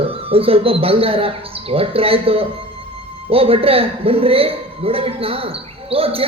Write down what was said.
ಒಂದ್ ಸ್ವಲ್ಪ ಬಂಗಾರ ಕೊಟ್ರಾಯ್ತು. ಓ ಭಟ್ರೆ, ಬನ್ರಿ. ನೋಡಬಿಟ್ನಾ? ಓ.